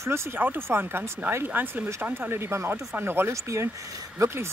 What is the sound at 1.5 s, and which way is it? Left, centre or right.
Speech, right.